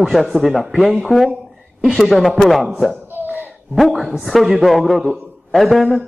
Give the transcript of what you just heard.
Usiadł sobie na pieńku i siedział na polance. Bóg schodził do ogrodu Eden.